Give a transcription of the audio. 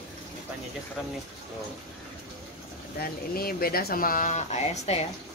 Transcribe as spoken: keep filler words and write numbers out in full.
Mukanya aja serem nih. Tuh. Dan ini beda sama A S T ya.